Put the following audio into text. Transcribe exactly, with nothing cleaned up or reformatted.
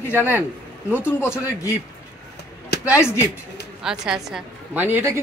কি জানেন, নতুন বছরের gift, price gift. আচ্ছা আচ্ছা, মানে এটা কিন্তু।